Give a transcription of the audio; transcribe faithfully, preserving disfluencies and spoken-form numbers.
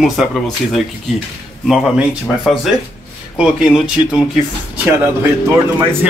Vou mostrar pra vocês aí o que, que novamente vai fazer. Coloquei no título que tinha dado retorno, mas